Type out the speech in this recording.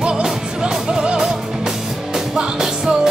Want to go home, but there's no.